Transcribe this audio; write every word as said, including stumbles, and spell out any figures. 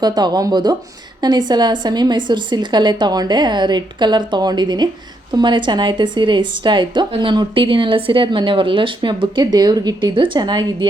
ತೊಗೊಬೋದು. ನಾನು ಈ ಸಲ ಸೆಮಿ ಮೈಸೂರು ಸಿಲ್ಕಲ್ಲೇ ತೊಗೊಂಡೆ, ರೆಡ್ ಕಲರ್ ತೊಗೊಂಡಿದ್ದೀನಿ. ತುಂಬಾ ಚೆನ್ನಾಗೈತೆ ಸೀರೆ, ಇಷ್ಟ ಆಯಿತು. ನಾನು ಉಟ್ಟಿದ್ದೀನಲ್ಲ ಸೀರೆ, ಅದು ಮೊನ್ನೆ ವರಲಕ್ಷ್ಮಿ ಹಬ್ಬಕ್ಕೆ ದೇವ್ರಿಗಿಟ್ಟಿದ್ದು, ಚೆನ್ನಾಗಿದೆಯಾ?